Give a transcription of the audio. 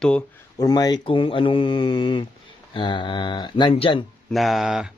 Or may kung anong nandyan na.